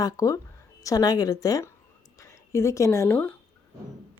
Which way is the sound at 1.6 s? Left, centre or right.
Left.